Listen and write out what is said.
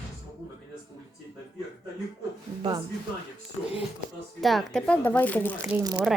Смогу наконец-то улететь наверх, далеко. Бам. До свидания, все, просто до свидания. Так, тепер давайте відкриємо.